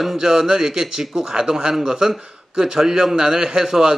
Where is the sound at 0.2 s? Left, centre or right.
Centre.